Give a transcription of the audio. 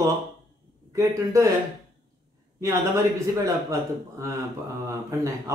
கேட்டுண்டு நீ அந்த மாதிரி பிசிபேளா பார்த்து பண்ண.